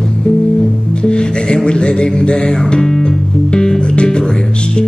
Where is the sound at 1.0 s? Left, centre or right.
Left.